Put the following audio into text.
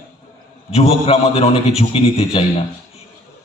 যুবকরা আমাদের অনেকে ঝুঁকি নিতে চাই না।